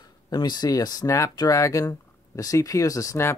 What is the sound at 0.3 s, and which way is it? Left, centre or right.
Speech, left.